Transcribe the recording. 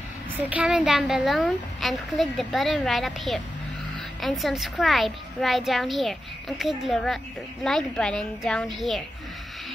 So comment down below and click the button right up here. And subscribe right down here. And click the like button down here.